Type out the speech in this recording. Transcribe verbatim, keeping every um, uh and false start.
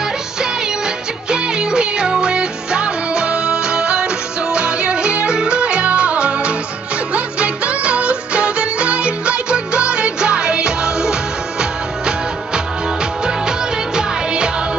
A shame that you came here with someone. So while you're here in my arms, let's make the most of the night like we're gonna die young. We're gonna die young.